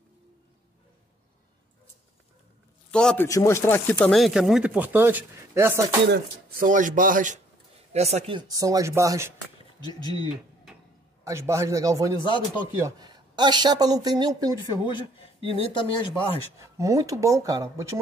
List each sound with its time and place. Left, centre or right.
2.9 s a man's voice: centre
6.0 s speech: right; by 9.3 s centre
9.8 s speech: centre
11.2 s speech: centre
12.2 s speech: centre
12.8 s speech: centre
15.5 s speech: left
16.5 s speech: centre